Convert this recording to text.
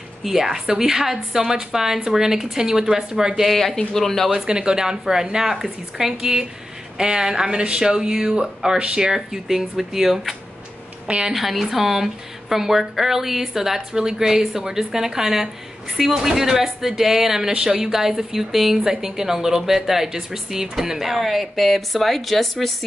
Yeah, so we had so much fun. So we're gonna continue with the rest of our day. I think little Noah's gonna go down for a nap because he's cranky. And I'm gonna show you or share a few things with you. And honey's home from work early, so that's really great. So we're just gonna kind of see what we do the rest of the day, and I'm gonna show you guys a few things I think in a little bit that I just received in the mail. All right, babe, so I just received